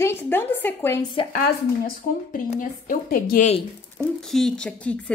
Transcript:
Gente, dando sequência às minhas comprinhas, eu peguei um kit aqui que vocês